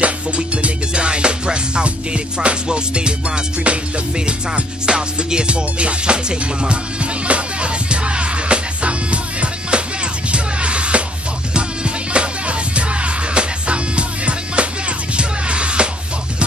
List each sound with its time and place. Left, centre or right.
0.4 s music: right
4.8 s music: centre